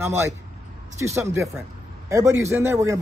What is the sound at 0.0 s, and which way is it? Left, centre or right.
Speech, centre.